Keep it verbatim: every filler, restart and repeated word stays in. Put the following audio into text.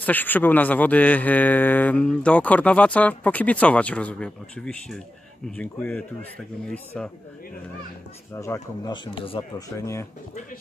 Też przybył na zawody do Kornowaca pokibicować, rozumiem. Oczywiście. Dziękuję tu z tego miejsca strażakom naszym za zaproszenie.